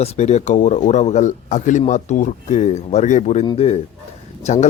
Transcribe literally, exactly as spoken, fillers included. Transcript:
பெரியக்க உற உறவுகள் அகிலிமாத்தூருக்கு வருகை புரிந்து சங்கல்.